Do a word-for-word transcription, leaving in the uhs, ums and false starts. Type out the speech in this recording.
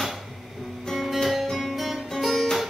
(no speech)